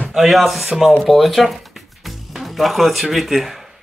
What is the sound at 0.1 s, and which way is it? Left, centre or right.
Speech, centre.